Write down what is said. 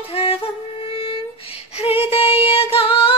ഹൃദയഗാ.